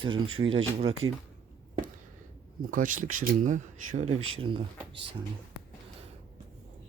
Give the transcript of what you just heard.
Şu ilacı bırakayım. Bu kaçlık şırınga? Şöyle bir şırınga. Bir saniye.